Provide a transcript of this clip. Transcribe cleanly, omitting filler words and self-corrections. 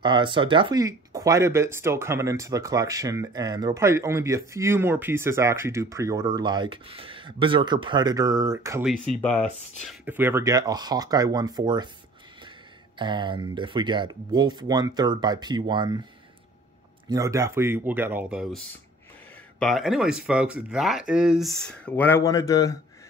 So definitely quite a bit still coming into the collection, and there will probably only be a few more pieces I actually do pre-order, like Berserker Predator, Khaleesi Bust, if we ever get a Hawkeye 1/4, and if we get Wolf 1/3 by P1, you know, definitely we'll get all those. But anyways, folks, that is what I wanted to